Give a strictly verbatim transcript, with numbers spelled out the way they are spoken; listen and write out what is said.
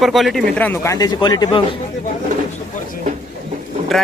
Super quality मित्रांनो, कांद्याची quality बघ. ड्राय.